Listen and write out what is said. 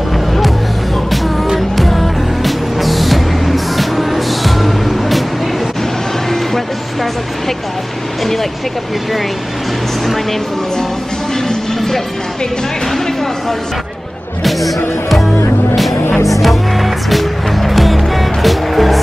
We're at the Starbucks pickup, and you like pick up your drink, and my name's on the wall. Let's go. Hey, I'm gonna go outside.